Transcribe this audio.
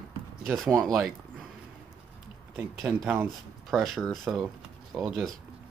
You just want like, I think 10 pounds pressure or so. So I'll just